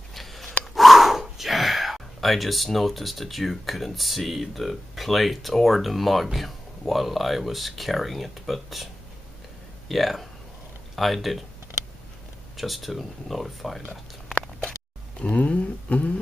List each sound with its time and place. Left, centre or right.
0.1 s a sound: centre
0.7 s speech: centre
9.8 s speech: centre
12.5 s speech: centre
15.1 s speech: left